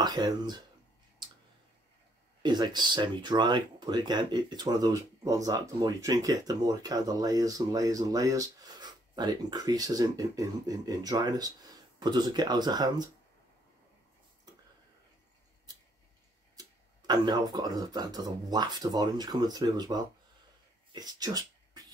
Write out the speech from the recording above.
Back end is like semi-dry, but again, it's one of those ones that the more you drink it, the more it kind of layers and layers and layers, and it increases in dryness, but doesn't get out of hand. And now I've got another waft of orange coming through as well. It's just